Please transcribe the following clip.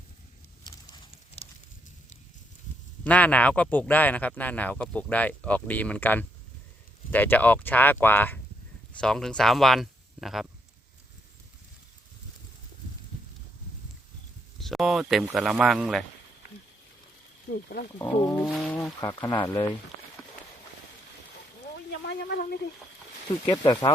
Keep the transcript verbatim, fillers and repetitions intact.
หน้าหนาวก็ปลูกได้นะครับ หน้าหนาวก็ปลูกได้ออกดีเหมือนกัน แต่จะออกช้ากว่า สองถึงสาม วันนะครับ โอ้เต็มกระมังเลย นี่กำลัง โอ้ ขักขนาดเลย โอ้ยอย่ามาอย่ามาทางนี้ดิ คือเก็บแต่เช้า